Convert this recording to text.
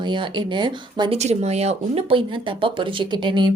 மாயா, என்ன மன்னிச்சிரு மாயா, உன்னை போய் நான் தப்பாக புரிஞ்சுக்கிட்டேனே.